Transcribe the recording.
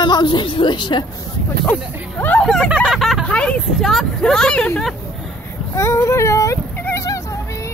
My mom's name's Alicia. Oh my God. Heidi, stop crying. Oh my God. Alicia saw me.